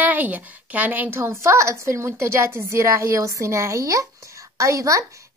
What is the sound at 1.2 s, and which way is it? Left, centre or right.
Speech, right.